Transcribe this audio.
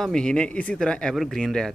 महीने इसी तरह एवरग्रीन रहता।